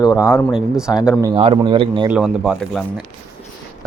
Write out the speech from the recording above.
ஒரு 6 மணிலேருந்து சாயந்தரம் நீங்கள் 6 மணி வரைக்கும் நேரில் வந்து பார்த்துக்கலாமுங்க.